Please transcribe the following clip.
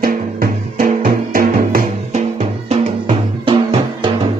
(no speech)